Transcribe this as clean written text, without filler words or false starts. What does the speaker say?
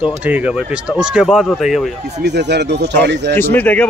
तो ठीक है भाई पिस्ता। उसके बाद बताइए भैया। किशमिश है सर 240 है। किशमिश देखिए।